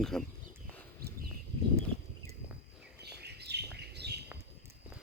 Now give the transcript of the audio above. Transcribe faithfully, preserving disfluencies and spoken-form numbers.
ครับ